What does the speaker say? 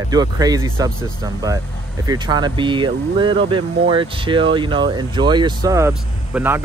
Do a crazy subsystem. But if you're trying to be a little bit more chill, you know, enjoy your subs, but not